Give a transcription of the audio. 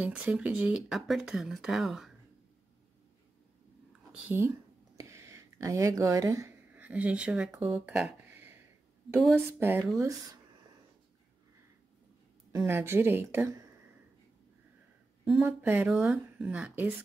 Gente, sempre de ir apertando, tá? Ó. Aqui. Aí, agora, a gente vai colocar duas pérolas na direita, uma pérola na esquerda.